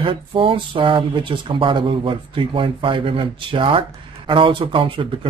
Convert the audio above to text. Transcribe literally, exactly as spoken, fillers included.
Headphones, and which is compatible with three point five millimeter jack, and also comes with the